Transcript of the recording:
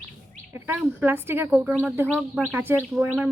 একটা প্লাস্টিকের কৌটোর মধ্যে হোক বা কাচের বয়ামের।